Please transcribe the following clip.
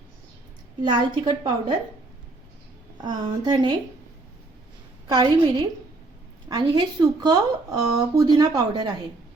लाल तिखट पावडर, धने, काळी मिरी आणि हे सुकं पुदिना पावडर आहे.